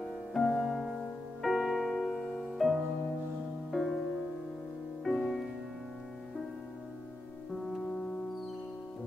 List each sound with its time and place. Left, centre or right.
0.3 s music: centre
5.0 s music: centre
7.6 s music: centre